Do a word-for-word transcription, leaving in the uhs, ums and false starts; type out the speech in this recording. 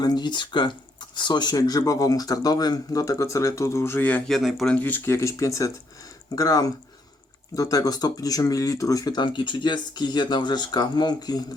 Polędwiczkę w sosie grzybowo-musztardowym. Do tego celu ja tu użyję jednej polędwiczki, jakieś pięćset gram. Do tego sto pięćdziesiąt mililitrów śmietanki trzydziestki, jedna łyżeczka mąki.